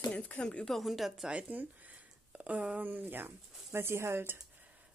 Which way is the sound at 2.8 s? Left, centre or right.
Right.